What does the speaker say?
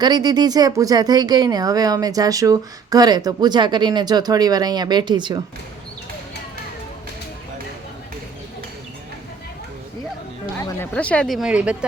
કરી દીધી છે, પૂજા થઈ ગઈ ને હવે અમે જાશું ઘરે. તો પૂજા કરીને જો થોડી વાર અહીંયા બેઠી છું. મને પ્રસાદી મળી. બધા.